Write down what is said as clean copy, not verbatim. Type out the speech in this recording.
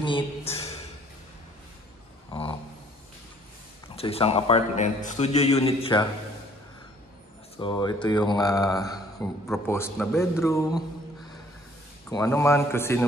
Unit. Oh. So isang apartment, studio unit siya. So ito yung proposed na bedroom. Kung ano man, kung sino.